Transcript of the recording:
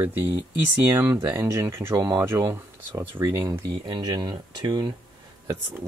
The ECM, the engine control module, so it's reading the engine tune that's